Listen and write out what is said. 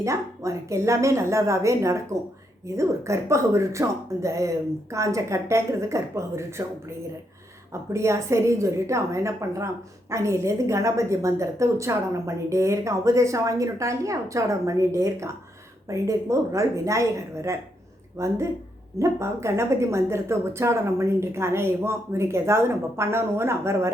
உனக்கு எல்லாமே நல்லதாகவே நடக்கும். இது ஒரு கற்பக விருட்சம், இந்த காஞ்ச கட்டைங்கிறது கற்பக விருட்சம் அப்படிங்கிறார். அப்படியா சரின்னு சொல்லிட்டு அவன் என்ன பண்ணுறான், அன்னையிலேருந்து கணபதி மந்திரத்தை உச்சாடனம் பண்ணிகிட்டே இருக்கான். உபதேசம் வாங்கினுட்டான் இல்லையா, உச்சாடனம் பண்ணிகிட்டே இருக்கான். பண்ணிகிட்டே இருக்கும்போது ஒரு நாள் விநாயகர் வர்றார். வந்து என்னப்பா கணபதி மந்திரத்தை உச்சாடனம் பண்ணிட்டு இருக்கானே இவன், இவனுக்கு ஏதாவது நம்ம பண்ணணும்னு அவர் வர.